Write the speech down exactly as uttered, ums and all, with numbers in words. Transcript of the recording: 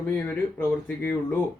ഇവർ പ്രവർത്തിക്കുകയുള്ളൂ.